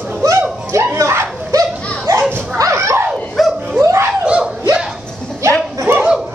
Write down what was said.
Yep.